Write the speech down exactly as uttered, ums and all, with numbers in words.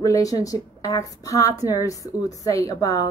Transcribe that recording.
relationship ex-partners would say about.